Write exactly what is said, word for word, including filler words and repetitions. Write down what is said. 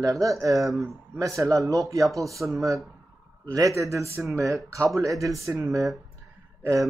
E, mesela log yapılsın mı, red edilsin mi, kabul edilsin mi, e,